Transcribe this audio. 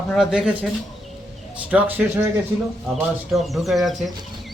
আপনারা দেখেছেন স্টক শেষ হয়ে গেছিলো, আবার স্টক ঢুকে গেছে।